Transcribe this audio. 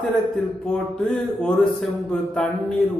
பாத்திரத்தில் போட்டு ஒரு செம்பு தண்ணீர்.